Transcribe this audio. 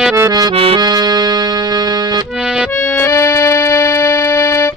(no speech)